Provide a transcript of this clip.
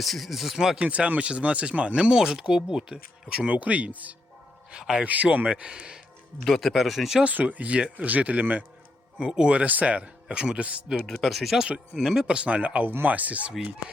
З восьмома кінцями чи з 12. Не може такого бути, якщо ми українці. А якщо ми до теперішнього часу є жителями УРСР, якщо ми до теперішнього часу, не ми персонально, а в масі своїй.